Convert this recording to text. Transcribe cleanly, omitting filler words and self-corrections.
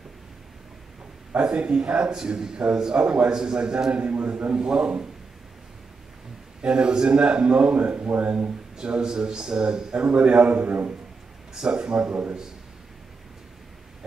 I think he had to, because otherwise his identity would have been blown. And it was in that moment when Joseph said, "Everybody out of the room, except for my brothers."